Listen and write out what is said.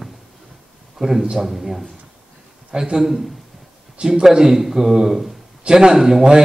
그런 입장이면 하여튼 지금까지 그 재난 영화에.